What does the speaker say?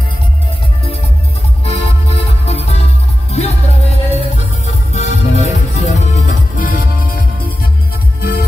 Y otra vez. La herencia musical.